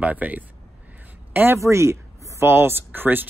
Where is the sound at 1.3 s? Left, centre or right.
Right.